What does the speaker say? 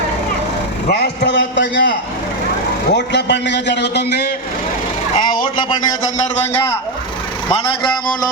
రాష్ట్ర వ్యాప్తంగా ఓట్ల పండుగ జరుగుతుంది. ఆ ఓట్ల పండుగ సందర్భంగా మన గ్రామంలో.